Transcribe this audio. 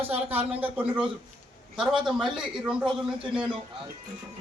కారణంగా కొన్ని రోజులు తర్వాత మళ్ళీ ఈ 2 రోజుల నుంచి నేను.